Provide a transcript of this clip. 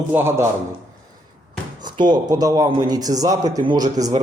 Благодарний. Хто подавав мені ці запити, можете звертатися.